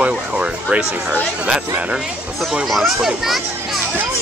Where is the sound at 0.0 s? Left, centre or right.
Right.